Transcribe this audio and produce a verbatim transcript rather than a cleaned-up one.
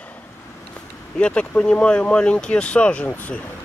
Я так понимаю, маленькие саженцы.